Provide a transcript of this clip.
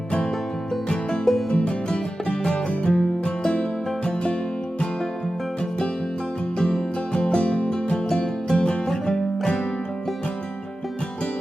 (no speech)